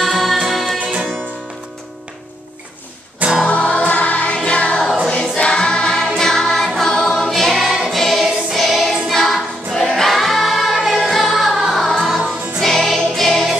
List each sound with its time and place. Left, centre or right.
0.0 s music: centre
3.4 s music: left; by 7.8 s centre
7.9 s choir: centre
9.9 s music: centre